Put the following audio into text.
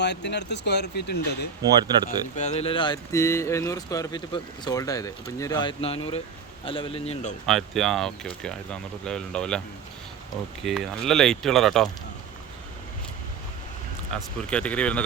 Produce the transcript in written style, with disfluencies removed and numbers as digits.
3000-നടുത്ത് square feet ഉണ്ട് അത്. 3000-നടുത്ത്. ഇനിയിപ്പോൾ ഏതായാലും ഒരു 1700 സ്ക്വയർ ഫീറ്റ് ഇപ്പോൾ സോൾഡ് ആയത്. അപ്പം ഇനി ഒരു 1400 ആ ലെവലിൽ ഇനി ഉണ്ടാവും. 1000, ആ, ഓക്കെ, 1400 ലെവലുണ്ടാവും അല്ലേ? ഓക്കെ, നല്ല ലൈറ്റ് കളർ കേട്ടോ. ആസ്പൂർ കാറ്റഗറി വരുന്ന.